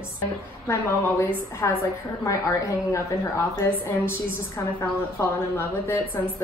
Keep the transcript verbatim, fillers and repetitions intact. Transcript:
And my mom always has like her, my art hanging up in her office, and she's just kind of fell, fallen in love with it since.